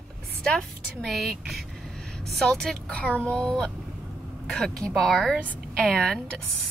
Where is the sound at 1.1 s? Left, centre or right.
Centre.